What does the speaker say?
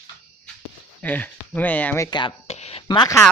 แม่ยังไม่กลับ มาข่าว